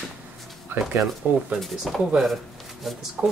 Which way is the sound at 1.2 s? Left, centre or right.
Right.